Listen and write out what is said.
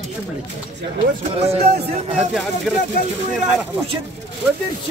هذه عاد قرأت.